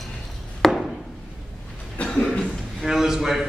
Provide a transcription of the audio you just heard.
And let's wait.